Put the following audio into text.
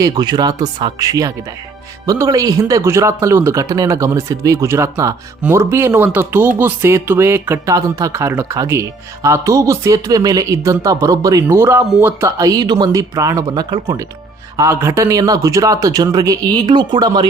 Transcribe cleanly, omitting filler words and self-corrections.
ಗುಜರಾತ್ ಸಾಕ್ಷಿಯಾಗಿದೆ. ಬಂಧುಗಳೇ, ಈ ಹಿಂದೆ ಗುಜರಾತ್ನಲ್ಲಿ ಒಂದು ಘಟನೆಯನ್ನು ಗಮನಿಸಿದ್ವಿ. ಗುಜರಾತ್ನ ಮೊರ್ಬಿ ಎನ್ನುವಂಥ ತೂಗು ಸೇತುವೆ ಕಟ್ಟಾದಂಥ ಕಾರಣಕ್ಕಾಗಿ ಆ ತೂಗು ಸೇತುವೆ ಮೇಲೆ ಇದ್ದಂಥ ಬರೋಬ್ಬರಿ 135 ಮಂದಿ ಪ್ರಾಣವನ್ನ ಕಳ್ಕೊಂಡಿದ್ರು. ಆ ಘಟನೆಯನ್ನ ಗುಜರಾತ್ ಜನರಿಗೆ ಈಗಲೂ ಕೂಡ.